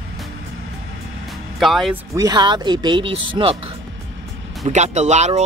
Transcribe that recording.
Guys, we have a baby snook. We got the lateral.